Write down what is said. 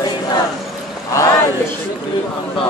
عالي شكل الأنظار.